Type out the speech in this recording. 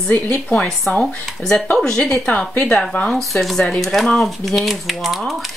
Les poinçons. Vous n'êtes pas obligé d'étamper d'avance, vous allez vraiment bien voir.